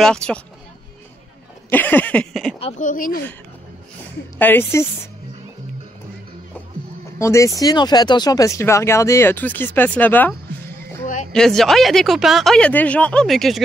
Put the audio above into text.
Arthur. A priori, non. Allez, 6. On dessine, on fait attention parce qu'il va regarder tout ce qui se passe là-bas. Ouais. Il va se dire, oh, il y a des copains, oh, il y a des gens, oh, mais qu'est-ce que